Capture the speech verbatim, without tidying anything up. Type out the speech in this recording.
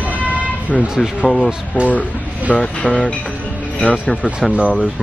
Vintage Polo Sport backpack. They're asking for ten dollars.